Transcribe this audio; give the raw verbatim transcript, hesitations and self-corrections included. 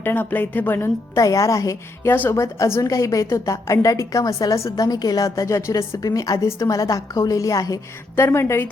मटण आपलं इथे बनून तयार आहे. यासोबत अजून काही बेत होता, अंडा टिक्का मसालासुद्धा मी केला होता, ज्याची रेसिपी मी आधीच तुम्हाला दाखवलेली आहे. तर मंडळी.